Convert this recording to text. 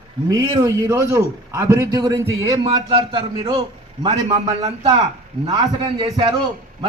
మీరు ఈరోజు అభివృద్ధి గురించి ఏం మాట్లాడతారు మీరు? మరి మమ్మల్ని అంతా నాశనం చేశారు.